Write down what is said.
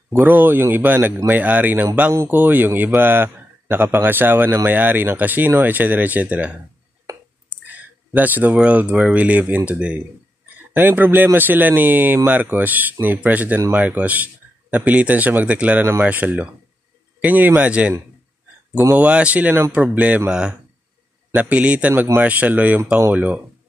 Guro, yung iba nagmay-ari ng bangko, yung iba nakapangasawa ng may-ari ng casino, etc. etc. That's the world where we live in today. Naging problema sila ni Marcos, ni President Marcos, napilitan siya magdeklara ng martial law. Can you imagine? Gumawa sila ng problema, napilitan mag-martial law yung Pangulo.